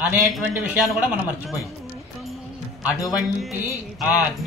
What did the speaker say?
అనేటువంటి విషయాన్ని కూడా మనం మర్చిపోయాం. అటువంటి ఆ అగ్ని.